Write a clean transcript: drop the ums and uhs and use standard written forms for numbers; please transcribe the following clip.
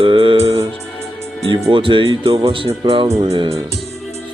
Też. I w wodzie i to właśnie prawdą jest.